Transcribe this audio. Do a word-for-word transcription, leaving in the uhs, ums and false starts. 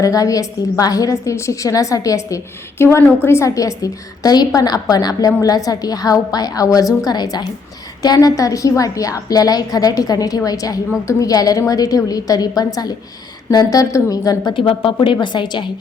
परगावी असतील, बाहेर असतील, शिक्षणासाठी असतील किंवा नोकरीसाठी असतील, तरी पण आपण आपल्या मुलासाठी हा उपाय आवर्जून करायचा आहे. त्यानंतर ही वाटी आपल्याला एखाद्या ठिकाणी ठेवायची आहे. मग तुम्ही गॅलरीमध्ये ठेवली तरी पण चालेल. नंतर तुम्ही गणपती बाप्पा पुढे बसायचे आहे.